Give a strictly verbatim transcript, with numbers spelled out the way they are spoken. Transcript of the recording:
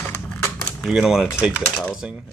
You're gonna wanna take the housing.